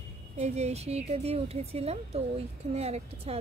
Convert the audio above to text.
এই যে এই সিঁড়িটা দিয়ে উঠেছিলাম, তো ওইখানে আরেকটা ছাদ।